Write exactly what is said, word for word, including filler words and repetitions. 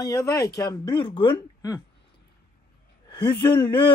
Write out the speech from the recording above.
Almanya'dayken bir gün Hı. hüzünlü.